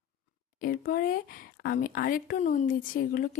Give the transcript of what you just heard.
এরপরে আমি আরেকটু নুন দিচ্ছি, এগুলো।